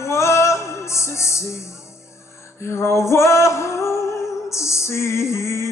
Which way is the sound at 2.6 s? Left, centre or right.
Left.